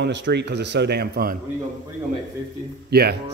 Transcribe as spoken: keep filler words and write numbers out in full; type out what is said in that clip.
On the street because it's so damn fun. What are you gonna, what are you gonna make, fifty? Yeah.